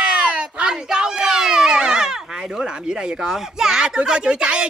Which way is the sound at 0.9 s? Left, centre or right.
Centre.